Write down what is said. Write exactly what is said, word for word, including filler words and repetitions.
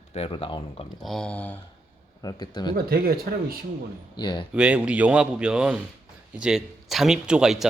그대로 나오는 겁니다. 어. 그렇기 때문에 그러니까 되게 촬영이 쉬운 거네요. 예. 왜 우리 영화 보면 이제 잠입조가 있잖아요.